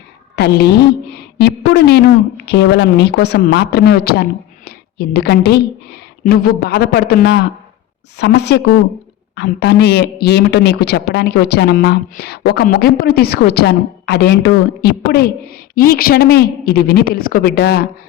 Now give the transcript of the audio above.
తల్లి, ఇప్పుడు నేను కేవలం నీకోసం మాత్రమే వచ్చాను. ఎందుకంటే నువ్వు బాధపడుతున్న సమస్యకు అంతాన్ని ఏమిటో నీకు చెప్పడానికి వచ్చానమ్మా. ఒక ముగింపును తీసుకువచ్చాను. అదేంటో ఇప్పుడే ఈ క్షణమే ఇది విని తెలుసుకో బిడ్డా.